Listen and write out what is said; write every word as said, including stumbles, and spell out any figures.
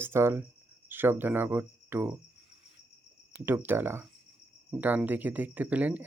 স্থল শব্দনগর টু ডুবতলা। ডান দিকে দেখতে পেলেন।